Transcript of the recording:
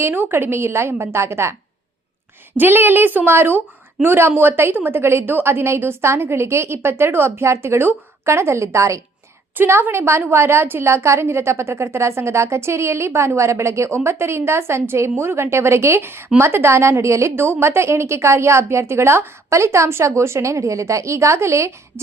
ಏನೂ ಕಡಿಮೆಯಿಲ್ಲ ಎಂಬಂತಾಗಿದೆ. ಜಿಲ್ಲೆಯಲ್ಲಿ ಸುಮಾರು 135 ಮತಗಳಿದ್ದು, 15 ಸ್ಥಾನಗಳಿಗೆ 22 ಅಭ್ಯರ್ಥಿಗಳು ಕಣದಲ್ಲಿದ್ದಾರೆ. ಚುನಾವಣೆ ಭಾನುವಾರ ಜಿಲ್ಲಾ ಕಾರ್ಯನಿರತ ಪತ್ರಕರ್ತರ ಸಂಘದ ಕಚೇರಿಯಲ್ಲಿ ಭಾನುವಾರ ಬೆಳಗ್ಗೆ 9ರಿಂದ ಸಂಜೆ 3 ಗಂಟೆವರೆಗೆ ಮತದಾನ ನಡೆಯಲಿದ್ದು, ಮತ ಎಣಿಕೆ ಕಾರ್ಯ, ಅಭ್ಯರ್ಥಿಗಳ ಫಲಿತಾಂಶ ಘೋಷಣೆ ನಡೆಯಲಿದೆ. ಈಗಾಗಲೇ.